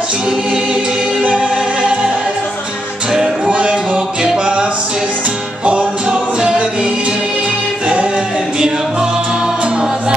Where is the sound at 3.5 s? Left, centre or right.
Right.